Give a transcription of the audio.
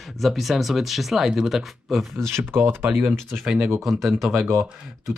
Zapisałem sobie trzy slajdy, bo tak szybko odpaliłem, czy coś fajnego, kontentowego.